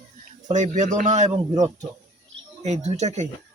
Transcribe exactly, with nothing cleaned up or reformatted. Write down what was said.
ফলে এই বেদনা এবং বীরত্ব, এই দুইটাকেই।